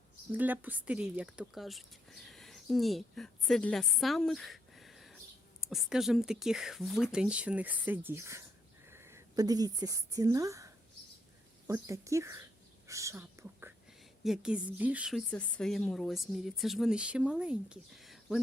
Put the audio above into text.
Для пустирів, як то кажуть. Ні, це для самих, скажімо, таких витончених садів. Подивіться, стіна от таких шапок, які збільшуються в своєму розмірі. Це ж вони ще маленькі. Вони